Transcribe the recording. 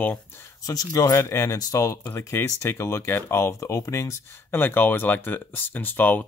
So just go ahead and install the case, take a look at all of the openings, and like always, I like to install with